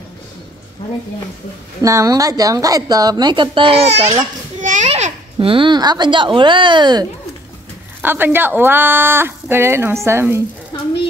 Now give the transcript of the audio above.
Nào muốn cái chẳng cái tờ mấy cái tê tờ là. Ừ, apa jauh le. Apa jauh wah. Cái đấy nó sao mi.